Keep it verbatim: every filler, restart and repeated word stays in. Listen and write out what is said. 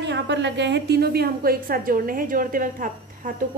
यहाँ पर लग गए हैं, तीनों भी हमको एक साथ जोड़ने हैं। जोड़ते वक्त हाथों को।